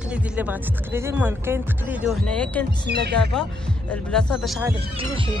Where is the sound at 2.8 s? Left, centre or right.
Right.